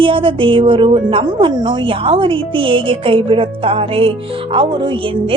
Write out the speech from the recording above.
ದೇವರು ನಮ್ಮನ್ನು ಯಾವ ರೀತಿ ಹೇಗೆ ಕೈ ಬಿಡುತ್ತಾರೆ? ಅವರು.